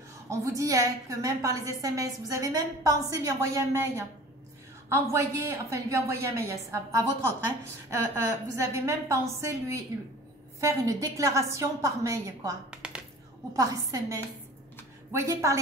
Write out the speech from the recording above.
On vous dit hein, que même par les SMS, vous avez même pensé lui envoyer un mail. Lui envoyer un mail à votre autre. Hein. Vous avez même pensé lui faire une déclaration par mail, quoi. Ou par SMS. Vous voyez, par les